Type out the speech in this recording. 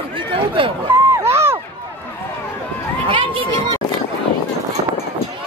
Go!